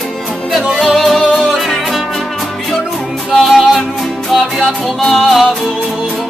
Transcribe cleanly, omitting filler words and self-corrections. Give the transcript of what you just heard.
De dolor que yo nunca, nunca había tomado.